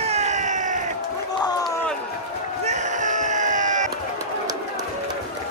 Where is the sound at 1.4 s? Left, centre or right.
Centre.